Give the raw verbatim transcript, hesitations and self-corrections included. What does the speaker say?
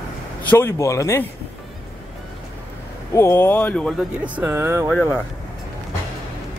Show de bola, né? O óleo, o óleo da direção, olha lá.